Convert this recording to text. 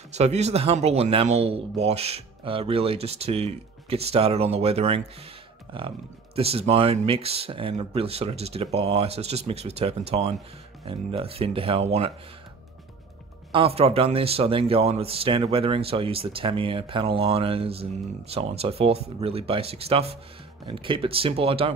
So I've used the Humbrol enamel wash really just to get started on the weathering. This is my own mix, and I really sort of just did it by eye. So it's just mixed with turpentine and thinned to how I want it. After I've done this, I then go on with standard weathering. So I use the Tamiya panel liners and so on and so forth, really basic stuff, and keep it simple. I don't